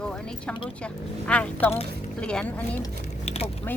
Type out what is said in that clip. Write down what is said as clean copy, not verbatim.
โอ้อันนี้ชำรุดใช่อ่ะ2 เหรียญอันนี้ ผมไม่